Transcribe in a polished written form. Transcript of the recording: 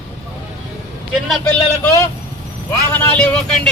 చిన్న పిల్లలకు వాహనాలు ఇవ్వకండి.